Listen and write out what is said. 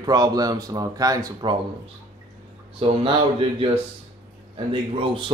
Problems and all kinds of problems. So now they just, and they grow so.